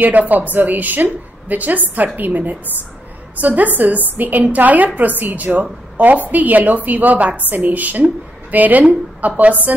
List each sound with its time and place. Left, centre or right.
0.0 s a woman's voice: right